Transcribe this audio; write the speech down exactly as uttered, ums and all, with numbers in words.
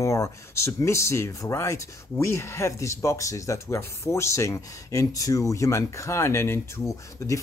More submissive, right? We have these boxes that we are forcing into humankind and into the different